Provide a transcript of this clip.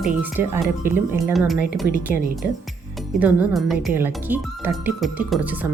Taste അരപ്പിലും എല്ലാം നന്നായിട്ട് പിടിക്കാനായിട്ട് ഇതൊന്ന് നന്നായിട്ട് ഇളക്കി തട്ടിപ്പൊത്തി കുറച്ച് സമയം.